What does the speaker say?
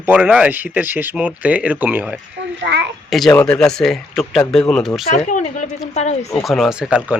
পরে না, শীতের শেষ মুহূর্তে এরকমই হয়। এই যে আমাদের কাছে টুকটাক বেগুনও ধরছে, কালকে অনেকগুলো বেগুন পাড়া হয়েছে। ওখানেও আছে, কালকে।